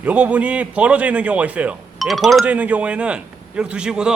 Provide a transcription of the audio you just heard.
이 부분이 벌어져 있는 경우가 있어요. 벌어져 있는 경우에는 이렇게 두시고서.